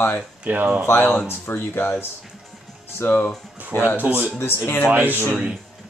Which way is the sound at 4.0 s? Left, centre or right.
Right.